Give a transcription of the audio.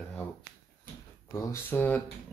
Closet.